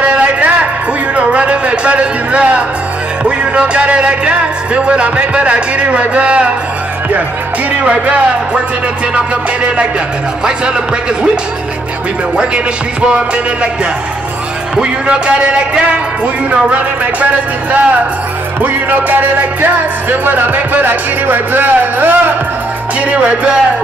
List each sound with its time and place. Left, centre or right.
0.0 s a sound: right
1.1 s music: right
7.8 s music: right
10.4 s music: centre
12.4 s music: right
14.8 s music: centre